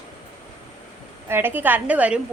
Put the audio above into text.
ഇടയ്ക്ക് കറണ്ട് വരും.